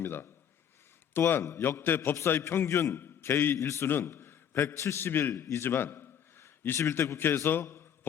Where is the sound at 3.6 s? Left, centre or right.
Left.